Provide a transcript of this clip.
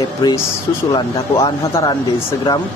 Caprice susulan dakwaan hantaran di Instagram.